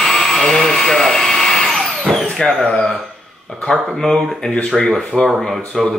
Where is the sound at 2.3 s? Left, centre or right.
Centre.